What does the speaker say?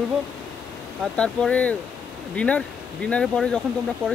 আর তারপরে ডিনারের পরে যখন তোমরা পরে।